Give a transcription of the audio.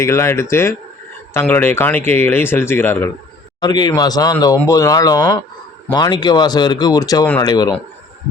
எடுத்து தங்களுடைய காணிக்கைகளை செலுத்துகிறார்கள். மார்கழி மாதம் அந்த 9 நாளும் மாணிக்க வாசகருக்கு உற்சவம் நடைபெறும்.